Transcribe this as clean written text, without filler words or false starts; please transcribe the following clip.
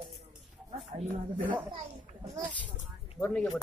बरं नाही.